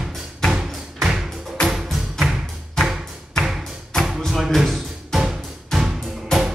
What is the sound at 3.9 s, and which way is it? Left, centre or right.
Music, centre.